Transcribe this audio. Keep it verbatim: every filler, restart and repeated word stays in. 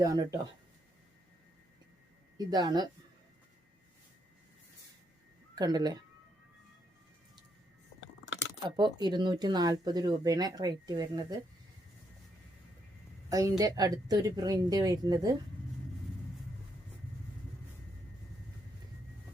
ഇതാണ് കേട്ടോ, ഇതാണ് കണ്ടില്ലേ. അപ്പോൾ ഇരുന്നൂറ്റി നാൽപ്പത് രൂപയാണ് റേറ്റ് വരുന്നത്. അതിന്റെ അടുത്തൊരു പ്രിന്റ് വരുന്നത്.